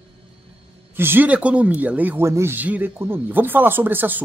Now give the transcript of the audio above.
Que gira economia, Lei Rouanet gira economia. Vamos falar sobre esse assunto.